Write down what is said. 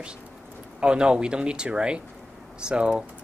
Oh no, we don't need to, right? So.